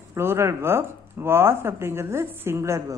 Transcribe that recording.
Plural verb, was அப்படிங்கிறது singular verb.